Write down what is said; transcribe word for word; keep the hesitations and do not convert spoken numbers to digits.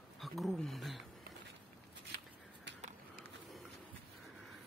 Огромные.